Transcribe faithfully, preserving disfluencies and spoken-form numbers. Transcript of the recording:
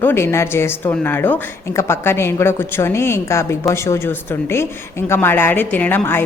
Dinner చేస్తున్నాడు. ఇంకా పక్క నేను కూడా కూర్చొని ఇంకా big boss show చూస్తుంటే, ఇంకా మా డాడీ తినడం.